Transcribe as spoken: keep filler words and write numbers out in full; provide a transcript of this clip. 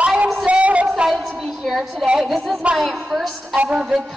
I am so excited to be here today. This is my first ever VidCon.